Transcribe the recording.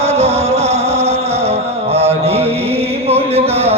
আলিমুল।